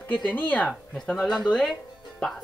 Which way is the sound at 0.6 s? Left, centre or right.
Centre.